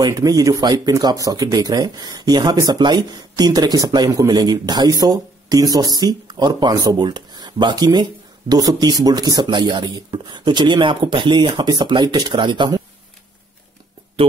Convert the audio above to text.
Point में ये जो 5 पिन का आप सॉकेट देख रहे हैं, यहाँ पे सप्लाई तीन तरह की सप्लाई हमको मिलेंगी, 250, 380 और 500 वोल्ट। बाकी में 230 वोल्ट की सप्लाई आ रही है। तो चलिए मैं आपको पहले यहाँ पे सप्लाई टेस्ट करा देता हूं। तो